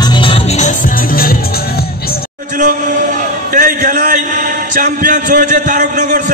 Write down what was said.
এই খেলায় চ্যাম্পিয়ন হয়েছে তারকনগর।